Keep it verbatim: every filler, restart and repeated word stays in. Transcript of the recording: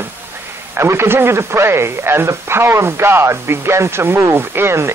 And we continued to pray, and the power of God began to move in.